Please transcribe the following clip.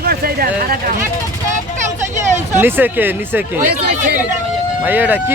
নিচে কে, নিচে কে? ভাই, এটা কি?